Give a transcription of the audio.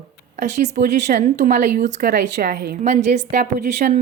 अशीच पोझिशन तुम्हाला यूज करायची आहे. म्हणजेच त्या पोझिशन.